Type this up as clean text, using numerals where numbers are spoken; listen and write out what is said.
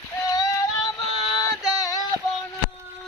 Ram Dev.